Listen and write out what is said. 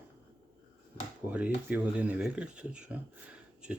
Погріє півгодини, виключиться, чи що? Чи